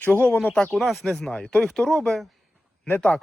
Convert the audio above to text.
Чого воно так у нас, не знаю. Той, хто робить, не так.